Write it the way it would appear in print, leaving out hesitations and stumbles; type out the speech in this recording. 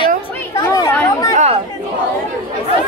No, I'm. Oh.